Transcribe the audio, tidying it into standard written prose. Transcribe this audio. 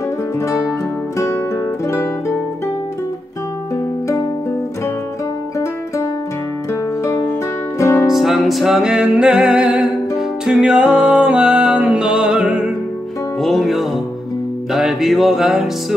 상상했네 투명한 널 보며 날 비워갈 수.